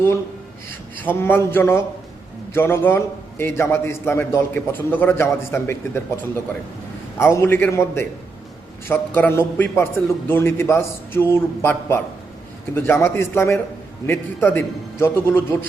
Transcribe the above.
গুণ সম্মানজনক জনগণ এই জামাত ইসলামের দলকে পছন্দ করে, জামাত ইসলাম ব্যক্তিদের পছন্দ করে। আওয়ামী লীগের মধ্যে শতকরা 90% লোক দুর্নীতিবাজ, চোর, বাটপার। কিন্তু জামাত ইসলামের নেতৃত্বাধীন যতগুলো জোট